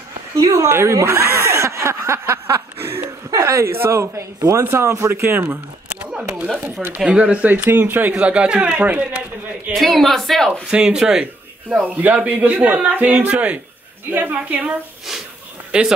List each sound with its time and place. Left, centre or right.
0.4 s a man's voice: right
6.1 s speech: right
7.4 s speech: right
8.2 s speech: right
9.8 s speech: centre
10.5 s speech: right
11.8 s speech: right